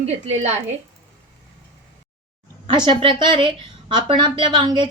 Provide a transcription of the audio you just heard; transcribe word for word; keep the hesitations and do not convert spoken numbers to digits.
घेतलेला आहे. अशा प्रकारे आपण आपल्या वांग्याची.